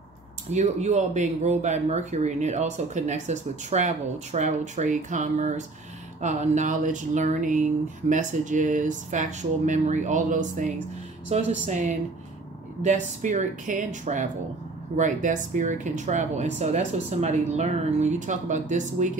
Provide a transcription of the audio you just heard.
You all being ruled by Mercury, and it also connects us with travel, trade, commerce, knowledge, learning, messages, factual memory, all those things. So I was just saying that spirit can travel, right? That spirit can travel. And so that's what somebody learned when you talk about this week.